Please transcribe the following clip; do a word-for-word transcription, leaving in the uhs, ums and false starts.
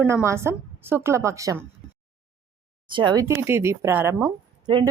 మాసం శుక్లపక్షం. చవితి తిథి ప్రారంభం రెండు.